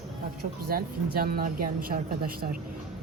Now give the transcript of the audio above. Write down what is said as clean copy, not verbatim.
Bak çok güzel fincanlar gelmiş arkadaşlar.